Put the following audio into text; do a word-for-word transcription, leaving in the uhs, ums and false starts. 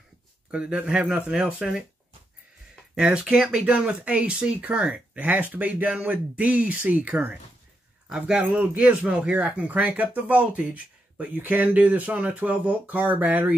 because it doesn't have nothing else in it. Now, this can't be done with A C current. It has to be done with D C current. I've got a little gizmo here. I can crank up the voltage, but you can do this on a twelve volt car battery.